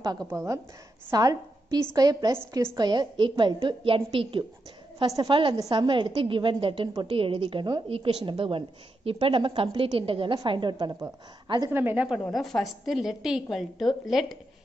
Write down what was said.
பார்க்க போகிறோம். Solve p square plus q square equal to npq. First of all அந்த சம்மை எடுத்து கிவன் தட்டுன்னு போட்டு எழுதிக்கணும். Equation number 1. இப்போ நம்ம கம்ப்ளீட் இன்டெகிரலை ஃபைண்ட் அவுட் பண்ண போகிறோம். அதுக்கு நம்ம என்ன பண்ணுவோம்னா, first let equal to let.